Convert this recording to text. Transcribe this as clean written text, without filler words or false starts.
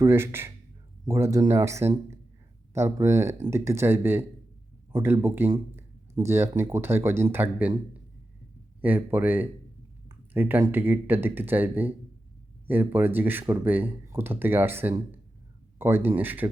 Tourist ঘোরার জন্য আসছেন। তারপরে দেখতে চাইবে হোটেল বুকিং, যে আপনি কোথায় কয়দিন থাকবেন। এরপরে রিটার্ন টিকিটটা দেখতে চাইবে। এরপরে জিজ্ঞেস করবে কোথা থেকে আসছেন, কয়দিন স্টে।